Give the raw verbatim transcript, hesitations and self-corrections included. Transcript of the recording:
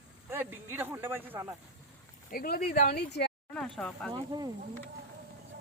এ ডিঙ্গিটা হন্ডে পাইছে জানা। এগুলো দিয়ে দাও নিচে না সব আগে।